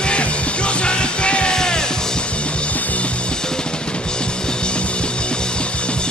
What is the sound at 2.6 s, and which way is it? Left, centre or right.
Music, left.